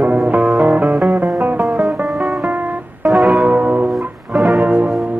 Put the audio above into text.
(no speech)